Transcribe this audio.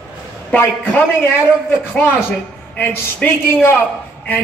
By coming out of the closet and speaking up and